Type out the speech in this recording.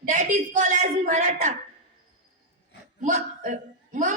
That is called as Maratha.